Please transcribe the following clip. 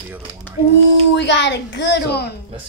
The other one right here. Ooh, we got a good one. Let's